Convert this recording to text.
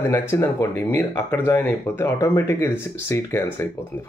అది నచ్చింది అనుకోండి, మీరు అక్కడ జాయిన్ అయిపోతే ఆటోమేటిక్గా ఇది సీట్ క్యాన్సిల్ అయిపోతుంది.